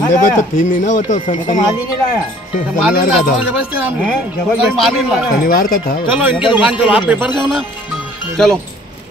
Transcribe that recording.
Sunday पे तो थी नहीं ना वो तो। तो माल ही नहीं लाया। माल ही नहीं लाया, जबरदस्ती नाम। जबरदस्ती माल ही नहीं लाया। शनिवार का था। चलो इनकी दुकान चलो, आप पेपर से हो ना, चलो।